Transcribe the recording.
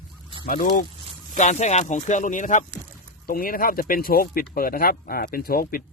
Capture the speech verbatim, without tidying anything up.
มาดูการใช้งานของเครื่องรุ่นนี้นะครับ ตรงนี้นะครับจะเป็นโช้คปิดเปิดนะครับ อ่า เป็นโช้คปิด